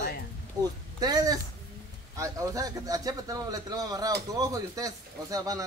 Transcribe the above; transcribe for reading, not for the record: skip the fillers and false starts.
Ustedes, o sea, que a Chepe le tenemos amarrado su ojo y ustedes, o sea, van a